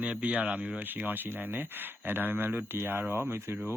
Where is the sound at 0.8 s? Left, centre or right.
Right.